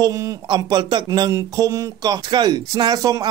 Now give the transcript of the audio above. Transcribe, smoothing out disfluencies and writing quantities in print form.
ុំអំពិលទឹក និងឃុំកោះថ្កូវ ស្នើសុំ។